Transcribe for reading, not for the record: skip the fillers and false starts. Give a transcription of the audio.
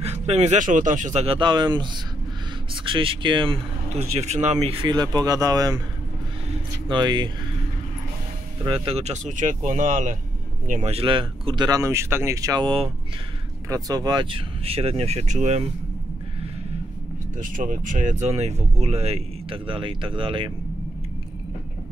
Trochę mi zeszło, bo tam się zagadałem z Krzyśkiem, tu z dziewczynami chwilę pogadałem. No i trochę tego czasu uciekło, no ale nie ma źle. Kurde, rano mi się tak nie chciało pracować, średnio się czułem. Też człowiek przejedzony i w ogóle i tak dalej, i tak dalej.